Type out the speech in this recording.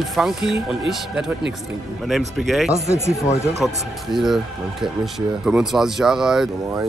Funky und ich werde heute nichts trinken. My name's Big A. Was ist dein Ziel für heute? Kotzen. Friede, man kennt mich hier. 25 Jahre alt, Nummer 1.